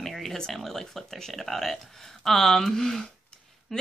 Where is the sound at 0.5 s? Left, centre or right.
Centre.